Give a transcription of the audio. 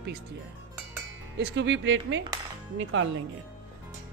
Piece लिया है। इसको भी प्लेट में निकाल लेंगे।